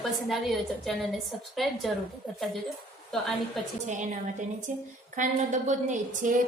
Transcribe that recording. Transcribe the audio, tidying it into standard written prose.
પસંદ આવી હોય તો ચેનલને સબસ્ક્રાઈબ જરૂરથી કરતા જજો. તો આની પછી છે એના માટેની છે ખાંડનો ડબ્બો જ નહીં, જે.